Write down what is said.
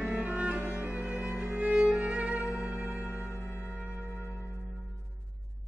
(no speech)